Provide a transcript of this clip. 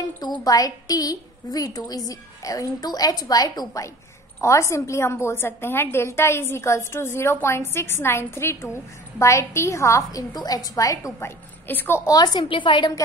2 by T V2 is into h by 2 pi. और simply हम बोल सकते हैं delta is equals to 0.6932 by T half into h by 2 pi. इसको और सिंप्लीफाइड हम